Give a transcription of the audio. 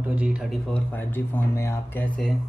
Moto G34 5G phone में आप कैसे।